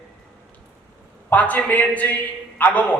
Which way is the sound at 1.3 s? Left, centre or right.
Left.